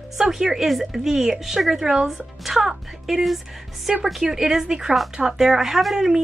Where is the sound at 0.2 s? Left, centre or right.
Centre.